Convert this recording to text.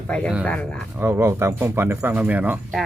ไปจังซั่นล่ะ เว้าตามความฝันให้ฟังนะแม่เนาะ จ้า